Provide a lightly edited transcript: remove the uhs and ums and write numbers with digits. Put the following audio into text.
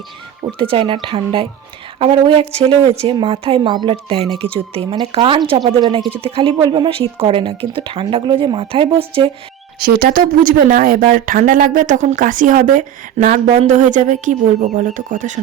উঠতে চায় না ঠান্ডায়। আবার ওই এক ছেলে হয়েছে, মাথায় মাফলার দেয় না কিছুতেই, মানে কান চাপা দেবে না কিছুতে, খালি বলবে আমার শীত করে না, কিন্তু ঠান্ডাগুলো যে মাথায় বসছে সেটা তো বুঝবে না। এবার ঠান্ডা লাগবে, তখন কাশি হবে, নাক বন্ধ হয়ে যাবে, কি বলবো বলো তো, কথা।